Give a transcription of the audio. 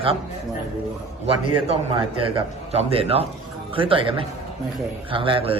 ครับ มวยบูครับ วันนี้จะต้องมาเจอกับจอมเดชเนาะเคยต่อยกันไหม ไม่เคย ครั้งแรกเลย